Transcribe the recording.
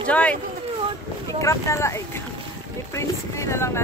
Joy, i-crop na lang. I-print screen na lang.